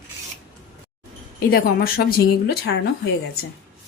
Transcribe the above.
এই দেখো আমার সব ঝিঙেগুলো ছাড়ানো হয়ে গেছে।